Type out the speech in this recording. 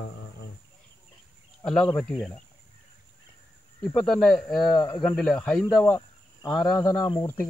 അല്ലാതെ പറ്റുകയില്ല. ഇപ്പം തന്നെ കണ്ടില്ലേ, ഹൈന്ദവ ആരാധനാമൂർത്തി.